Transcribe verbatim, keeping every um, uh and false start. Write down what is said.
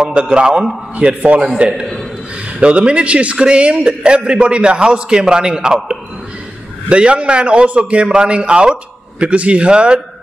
On the ground, he had fallen dead. Now the minute she screamed, everybody in the house came running out. The young man also came running out because he heard.